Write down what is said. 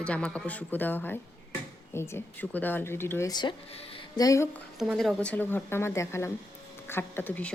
জামা কাপড় শুকো দেওয়া হয়। এই যে শুকো দেওয়া অলরেডি রয়েছে। যাই হোক, তোমাদের অগোছালো ঘরটা আমার দেখালাম। খাটটা তো ভীষণ।